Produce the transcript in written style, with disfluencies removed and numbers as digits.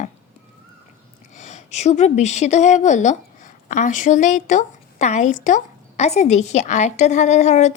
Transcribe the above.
শুভ্র বিস্মিত হয়ে বলল, আসলেই তো, তাই তো। আচ্ছা দেখি আরেকটা ধাঁধা ধরো।